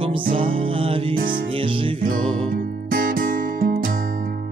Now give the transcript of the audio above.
Ком зависть не живет.